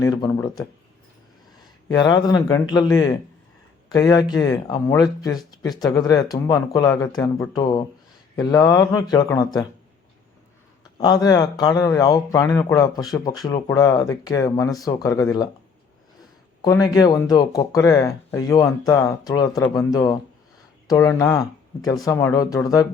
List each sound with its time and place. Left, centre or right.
0.0 s speech: centre
1.9 s speech: centre
10.9 s speech: centre
16.6 s speech: centre